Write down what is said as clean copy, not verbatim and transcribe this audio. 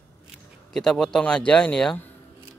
Kita potong aja ini ya.